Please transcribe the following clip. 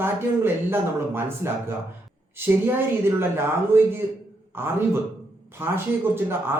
പാറ്റേണുകളെല്ലാം നമ്മൾ മനസ്സിലാക്കുക. ശരിയായ രീതിയിലുള്ള ലാംഗ്വേജ് അറിവ്, ഭാഷയെക്കുറിച്ചുള്ള.